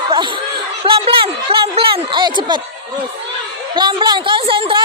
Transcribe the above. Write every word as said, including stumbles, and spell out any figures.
Pelan-pelan, pelan-pelan. Ayo cepat. Pelan-pelan, konsentrasi.